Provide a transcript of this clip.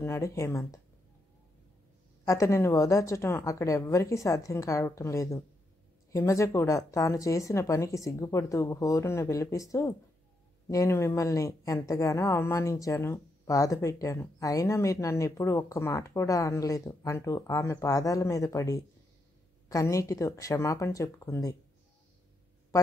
హేమంత్. అతనిని ఓదార్చటం అక్కడ ఎవ్వరికీ సాధ్యం కావటం లేదు. హిమజ కూడా తాను చేసిన పనికి సిగ్గుపడుతూ హోరున విలపిస్తూ, నేను మిమ్మల్ని ఎంతగానో అవమానించాను, బాధ పెట్టాను, అయినా మీరు నన్ను ఎప్పుడూ ఒక్క మాట కూడా అనలేదు అంటూ ఆమె పాదాల మీద పడి కన్నీటితో క్షమాపణ చెప్పుకుంది.